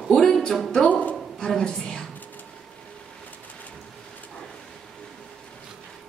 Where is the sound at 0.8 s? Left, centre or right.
Left.